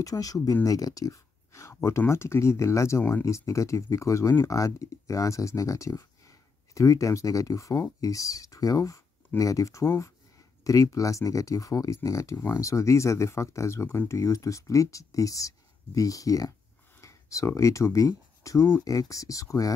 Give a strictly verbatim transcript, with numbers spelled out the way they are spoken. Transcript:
Which one should be negative? Automatically, the larger one is negative because when you add, the answer is negative. three times negative four is twelve, negative twelve. three plus negative four is negative one. So these are the factors we're going to use to split this b here. So it will be two x squared.